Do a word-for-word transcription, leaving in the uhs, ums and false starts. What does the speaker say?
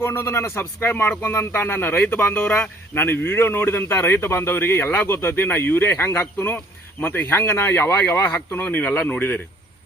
ಅನ್ನೋದು ನನ್ನ ಸಬ್ಸ್ಕ್ರೈಬ್ ಮಾಡ್ಕೊಂಡಂತ ನನ್ನ ರೈತ ಬಾಂಧವರ, ನನ್ನ ವಿಡಿಯೋ ನೋಡಿದಂಥ ರೈತ ಬಾಂಧವರಿಗೆ ಎಲ್ಲ ಗೊತ್ತೈತಿ. ನಾ ಯೂರಿಯಾ ಹೆಂಗೆ ಹಾಕ್ತನೋ ಮತ್ತು ಹೆಂಗೆ ನಾ ಯಾವಾಗ ಯಾವಾಗ ಹಾಕ್ತನೋ ನೀವೆಲ್ಲ ನೋಡಿದಿರಿ.